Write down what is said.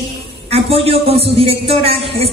Apoyo con su directora.